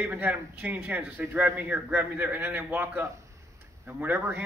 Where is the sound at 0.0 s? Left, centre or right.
Right.